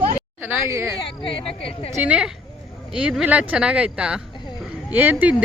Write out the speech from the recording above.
ಚೆನ್ನಾಗಿ ಚಿನಿ, ಈದ್ ಮಿಲಾದ್ ಚೆನ್ನಾಗಾಯ್ತಾ? ಏನ್ ತಿಂದೆ?